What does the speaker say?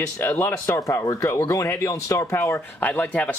Just a lot of star power. We're going heavy on star power. I'd like to have a